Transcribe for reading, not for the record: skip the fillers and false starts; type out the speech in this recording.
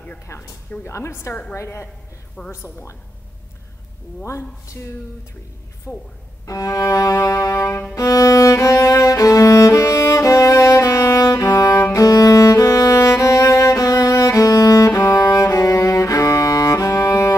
Your counting. Here we go. I'm going to start right at rehearsal one. 1, 2, 3, 4.